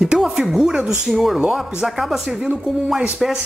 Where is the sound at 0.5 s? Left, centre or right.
Centre.